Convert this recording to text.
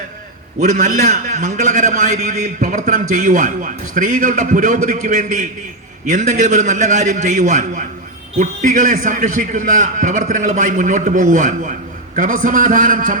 ഒരു നല്ല മംഗളകരമായ രീതിയിൽ പ്രവർത്തനം ചെയ്യുവാൻ, സ്ത്രീകളുടെ പുരോഗതിക്ക് വേണ്ടി എന്തെങ്കിലും ഒരു നല്ല കാര്യം ചെയ്യുവാൻ, കുട്ടികളെ സംരക്ഷിക്കുന്ന പ്രവർത്തനങ്ങളുമായി മുന്നോട്ട് പോകുവാൻ, ക്രമസമാധാനം.